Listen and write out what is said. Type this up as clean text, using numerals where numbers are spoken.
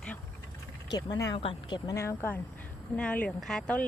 เก็บมะนาวก่อน เก็บมะนาวก่อน มะนาวเหลืองคาต้น